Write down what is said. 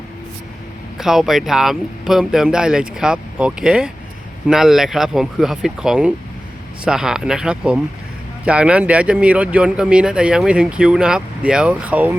เข้าไปถามเพิ่มเติมได้เลยครับ โอเค นั่นแหละครับผมคือฮาฟิซของสหนะครับผม จากนั้นเดี๋ยวจะมีรถยนต์ก็มีนะแต่ยังไม่ถึงคิวนะครับ เดี๋ยวเขา